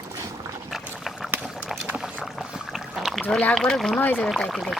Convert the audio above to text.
ঝোল একবারে ঘন হয়ে যাবে তাইকে।